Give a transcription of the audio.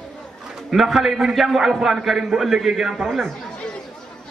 Ndax xale yi buñ jàngu alxuraan karim, bu ëllëgee gën am problème.